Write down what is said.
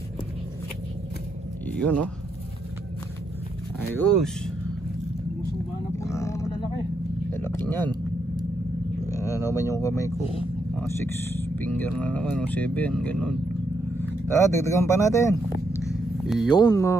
Yun, oh. Ayos. Sumusuba na po yung mga malalaki. Lalaki niyan. Ano naman yung kamay ko. Mga 6 finger na naman o 7, ganun. Tara, dagdagan pa natin. Yun mga